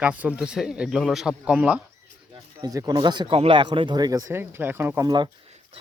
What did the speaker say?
কাজ চলতেছে। এগুলো হলো সব কমলা। এই যে কোনো গাছে কমলা এখনোই ধরে গেছে, এগুলো এখনো কমলা।